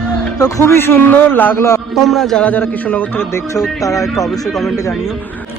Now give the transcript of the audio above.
তো খুবই সুন্দর লাগলো। তোমরা যারা যারা কৃষ্ণনগর থেকে দেখছো তারা একটু অবশ্যই কমেন্টে জানিও।